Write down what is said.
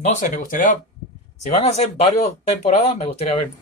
No sé, me gustaría, si van a hacer varias temporadas, me gustaría ver.